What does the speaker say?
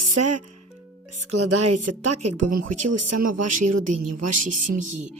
Все складається так, якби вам хотілося саме вашій родині, вашій сім'ї.